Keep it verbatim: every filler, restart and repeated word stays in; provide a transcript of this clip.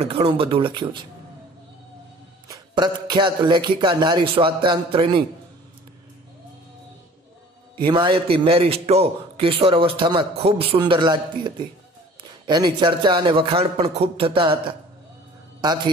ઘણું બધું લખ્યું છે. પ્રખ્યાત લેખિકા, નારી સ્વાતંત્ર્યની હિમાયતી મેરી સ્ટો કિશોર અવસ્થામાં ખૂબ સુંદર લાગતી હતી. એની ચર્ચા અને વખાણ પણ ખૂબ થતા હતા. આથી.